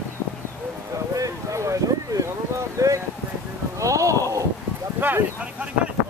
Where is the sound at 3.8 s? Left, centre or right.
Right.